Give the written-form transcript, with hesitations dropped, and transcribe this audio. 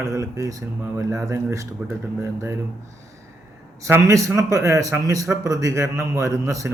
ആളുകൾക്ക് ഈ സിനിമ വല്ലാതെ അങ്ങ് ഇഷ്ടപ്പെട്ടിട്ടുണ്ട്. എന്തായാലും സമ്മിശ്ര പ്രതികരണം വരുന്ന സിനിമ.